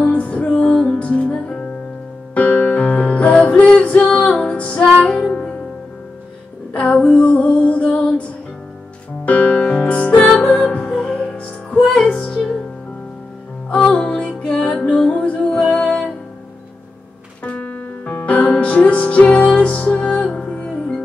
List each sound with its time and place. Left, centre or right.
0.0 s music: left
6.7 s music: left
13.7 s music: centre
17.4 s music: left